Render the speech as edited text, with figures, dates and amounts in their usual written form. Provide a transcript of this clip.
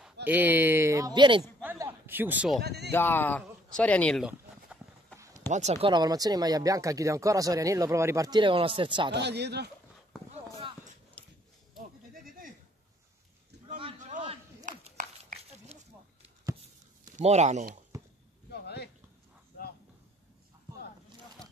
E viene chiuso da Sorianiello. Avanza ancora la formazione in maglia bianca, chiude ancora Sorianiello, prova a ripartire con una sterzata. Morano.